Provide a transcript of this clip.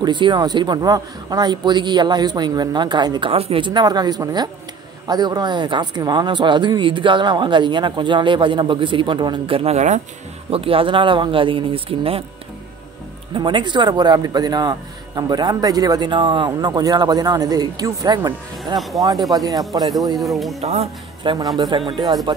கூடிய சீக்கிரம் சரி பண்ணுறோம். ஆனால் இப்போதைக்கு எல்லாம் யூஸ் பண்ணிக்க வேணாம். இந்த கார் ஸ்கின் வச்சுருந்தா மறக்காம யூஸ் பண்ணுங்கள். அதுக்கப்புறம் கார் ஸ்கின் வாங்க சொல்ல அதுக்கும் இதுக்காகலாம் வாங்காதீங்க. ஏன்னா கொஞ்ச நாளே பார்த்தீங்கன்னா பக்கு சரி பண்ணுறோம் கருணாகரன். ஓகே, அதனால் வாங்காதீங்க நீங்கள் ஸ்கின்னு. நம்ம நெக்ஸ்ட் வர போகிற அப்டேட் பார்த்தீங்கன்னா நம்ம ரேம்பேஜ்லேயே பார்த்தீங்கன்னா இன்னும் கொஞ்ச நாளாக பார்த்தீங்கன்னா இது கியூ ஃப்ராக்மெண்ட். ஏன்னா பாயிண்ட்டே பார்த்தீங்கன்னா எப்படா ஏதோ ஒரு இதில் விட்டான் ஃப்ராக்மெண்ட் 50 ஃப்ராக்மெண்ட்டு. அது.